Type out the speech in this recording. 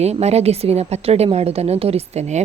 ಮರಗೆಸುವಿನ ಪತ್ರೊಡೆ ಮಾಡುವುದನ್ನು ತೋರಿಸ್ತೇನೆ.